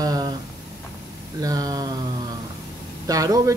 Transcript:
לתערובת.